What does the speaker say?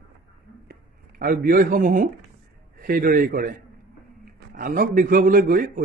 আৰু ব্যয়সমূহো সেইদৰেই কৰে। আনক দেখুৱাবলৈ গৈ।